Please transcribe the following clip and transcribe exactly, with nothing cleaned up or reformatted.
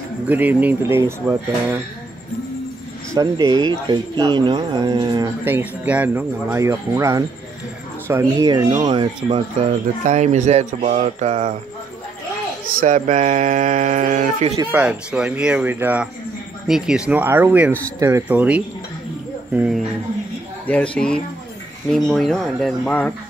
Good evening. Today is about uh, Sunday, thirteen, no? Uh, thanks God, no? Nga maayo akong run. So I'm here, no? It's about, uh, the time is at about uh, seven fifty-five. So I'm here with uh, Nikki's, no? Arwen's territory. Hmm. There si Mimo, you know, and then Mark.